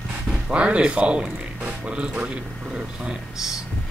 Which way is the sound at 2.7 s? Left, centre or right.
Centre.